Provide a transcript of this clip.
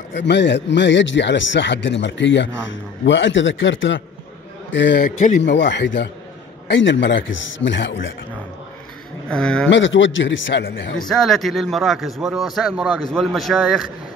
ما يجري على الساحة الدنماركية. نعم. وأنت ذكرت كلمة واحدة، أين المراكز من هؤلاء؟ نعم. ماذا توجه رسالة لهؤلاء؟ رسالتي للمراكز ورؤساء المراكز والمشايخ.